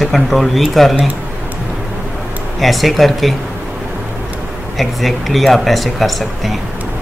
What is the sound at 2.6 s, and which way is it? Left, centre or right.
Speech, centre.